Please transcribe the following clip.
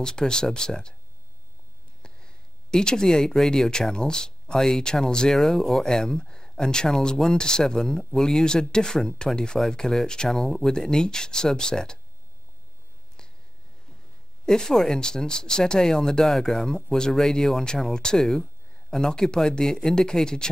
Per subset. Each of the 8 radio channels, i.e. channel 0 or M, and channels 1 to 7 will use a different 25 kHz channel within each subset. If, for instance, set A on the diagram was a radio on channel 2 and occupied the indicated